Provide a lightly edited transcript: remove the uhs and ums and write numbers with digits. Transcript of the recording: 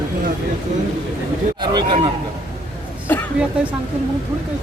कारवाई करणार का? सुप्रियाताई सांगतील म्हणून थोडी काही.